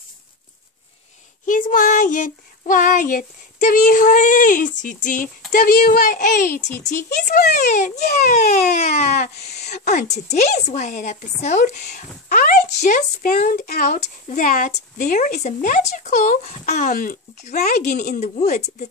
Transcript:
He's Wyatt, Wyatt, W-Y-A-T-T, W-Y-A-T-T. He's Wyatt, yeah! On today's Wyatt episode, I just found out that there is a magical dragon in the woods.